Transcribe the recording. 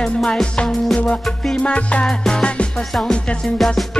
My son, you a be marshal, and for sound testing just.